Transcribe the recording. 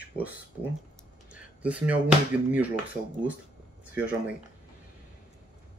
Ce pot să spun? Trebuie să-mi iau unul din mijloc să-l gust, să fie așa mai.